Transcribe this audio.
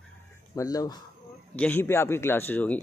मतलब यहीं पे आपकी क्लासेस होगी।